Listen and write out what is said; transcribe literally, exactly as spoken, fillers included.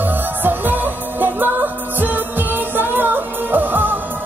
それでも好きだよ。